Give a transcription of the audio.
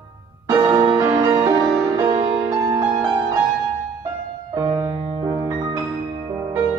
(no speech)